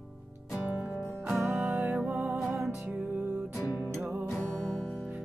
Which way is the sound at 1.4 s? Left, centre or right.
Right.